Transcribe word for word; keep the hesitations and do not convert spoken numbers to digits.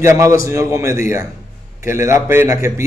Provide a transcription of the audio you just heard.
Llamado al señor Gómez Díaz, que le da pena que